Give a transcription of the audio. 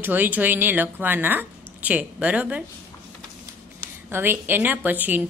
જોઈ જોઈને લખવાના છે, બરોબર? હવે એના પછી.